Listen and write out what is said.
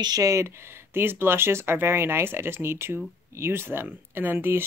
Shade. These blushes are very nice. I just need to use them. And then these